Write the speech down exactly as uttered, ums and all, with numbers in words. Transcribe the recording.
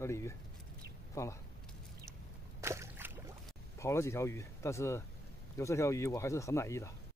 小鲤鱼放了，跑了几条鱼，但是有这条鱼我还是很满意的。